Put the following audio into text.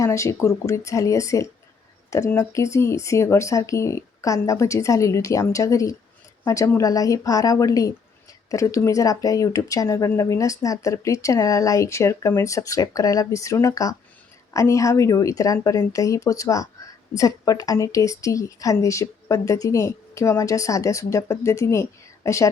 छान अशी कुरकुरीत झाली असेल तर नक्कीच ही सिंहगडसारखी कांदा भजी झालेली होती आमच्या घरी. माझ्या मुलालाही फार आवडली. तर तुम्ही जर आपल्या यूट्यूब चॅनलवर नवीन असणार तर प्लीज चॅनलला like, share, comment, subscribe करायला विसरू नका आणि हा व्हिडिओ इतरांपर्यंतही पोचवा. झटपट आणि टेस्टी खानदेशी पद्धतीने किंवा माझ्या साध्यासुध्या पद्धतीने अशा.